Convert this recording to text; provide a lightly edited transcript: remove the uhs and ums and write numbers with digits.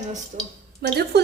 नसतो. म्हणजे फुल.